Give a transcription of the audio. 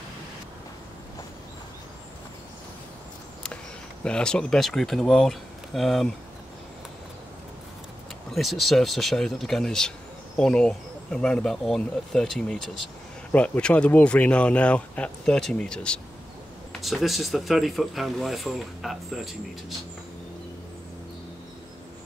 Now, that's not the best group in the world. At least it serves to show that the gun is on or around about on at 30 meters. Right, we'll try the Wolverine R now at 30 meters. So this is the 30 foot-pound rifle at 30 meters.